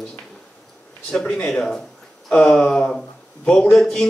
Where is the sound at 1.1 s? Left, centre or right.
Centre.